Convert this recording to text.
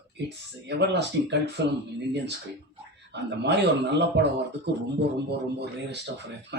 It's everlasting cult film in Indian screen. அந்த மாதிரி ஒரு நல்ல படம் வர்றதுக்கு ரொம்ப ரொம்ப ரொம்ப rarest of rare.